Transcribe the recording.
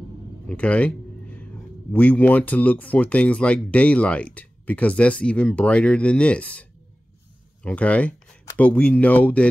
Okay? We want to look for things like daylight because that's even brighter than this. Okay? But we know that